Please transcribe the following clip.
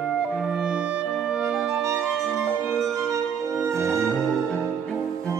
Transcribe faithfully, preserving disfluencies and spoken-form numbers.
(no speech)